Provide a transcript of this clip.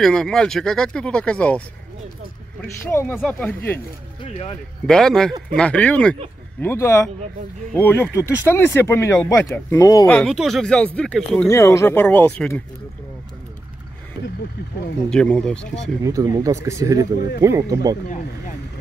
Мальчик, а как ты тут оказался? Пришел на запах денег. Да, на гривны? Ну да. О, ёпту, ты штаны себе поменял, батя? Новые. А, ну тоже взял с дыркой. Все. Не, уже порвал сегодня. Где молдавский сигарет? Ну это молдавская сигарета, понял, табак?